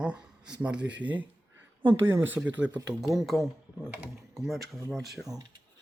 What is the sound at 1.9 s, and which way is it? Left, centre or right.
Speech, right.